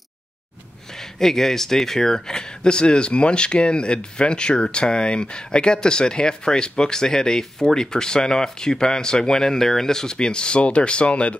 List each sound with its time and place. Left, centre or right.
1.2 s speech: centre